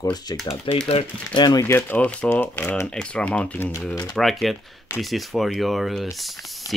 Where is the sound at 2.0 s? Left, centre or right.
Left.